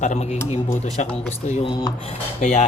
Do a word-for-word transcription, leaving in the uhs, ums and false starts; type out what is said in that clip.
Para maging imbudo siya kung gusto yung kaya.